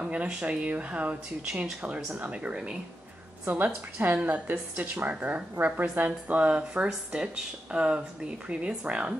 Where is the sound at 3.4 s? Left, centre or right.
Right.